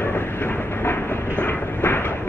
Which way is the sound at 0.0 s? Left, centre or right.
Left.